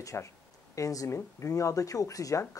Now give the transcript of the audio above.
Geçer. Enzimin dünyadaki oksijen.